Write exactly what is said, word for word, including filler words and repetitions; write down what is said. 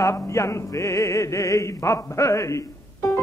Abbian fede i babbei.